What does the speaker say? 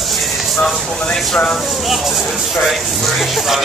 It is for the next round of the straight.